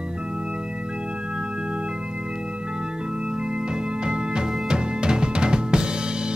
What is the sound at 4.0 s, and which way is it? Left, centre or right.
Music, centre.